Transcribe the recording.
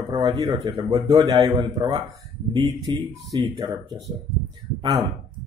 પ્રવાહ 0 છે, એટલે બધો જ I1 પ્રવાહ ડીથી સી તરફ જશે. આમ.